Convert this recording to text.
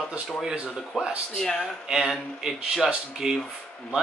The story is of the quests. Yeah. And it just gave